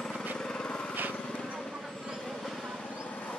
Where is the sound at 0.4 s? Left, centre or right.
Left.